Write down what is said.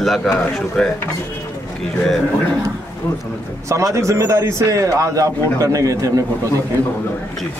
अल्लाह का शुक्र है कि जो है सामाजिक जिम्मेदारी से आज आप वोट करने गए थे, हमने फोटो देखी। जी।